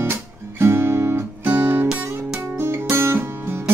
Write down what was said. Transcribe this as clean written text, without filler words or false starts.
(no speech)